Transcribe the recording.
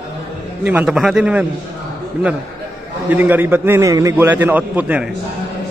Ini mantep banget ini, men. Bener. Jadi nggak ribet nih, ini gue liatin outputnya nih.